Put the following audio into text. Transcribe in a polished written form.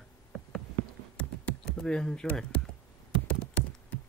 Hope you enjoy.